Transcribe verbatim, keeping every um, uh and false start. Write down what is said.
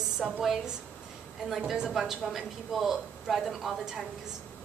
Subways, and like there's a bunch of them, and people ride them all the time because.